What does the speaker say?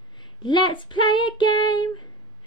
Let's play a game.